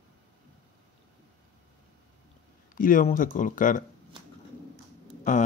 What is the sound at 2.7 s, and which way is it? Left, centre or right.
Speech, left.